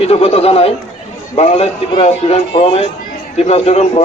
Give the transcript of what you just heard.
কৃতজ্ঞতা জানাই বাংলাদেশ ত্রিপুরা স্টুডেন্ট ফোরামে, ত্রিপুরা স্টুডেন্ট।